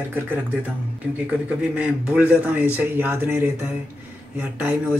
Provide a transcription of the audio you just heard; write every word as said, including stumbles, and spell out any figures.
करके रख देता हूँ, क्योंकि कभी कभी मैं भूल जाता हूँ, ऐसे ही याद नहीं रहता है या टाइम हो।